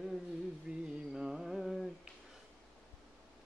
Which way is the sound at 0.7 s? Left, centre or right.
Centre.